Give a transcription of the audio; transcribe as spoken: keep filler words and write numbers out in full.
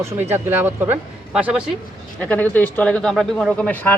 মৌসুমী জাতগুলো আবাদ করবেন। পাশাপাশি এখানে কিন্তু স্টলে কিন্তু আমরা বিভিন্ন রকমের সার।